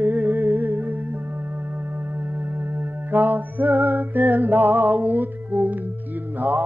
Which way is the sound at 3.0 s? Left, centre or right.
Right.